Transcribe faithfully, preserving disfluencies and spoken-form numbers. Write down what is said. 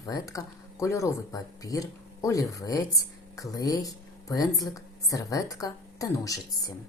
Серветка, кольоровий папір, олівець, клей, пензлик, серветка та ножиці.